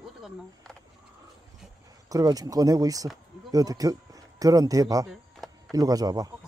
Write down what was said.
어디 갔나? 그래가지고 꺼내고 있어. 여기 교란 대봐. 일로 가져와봐.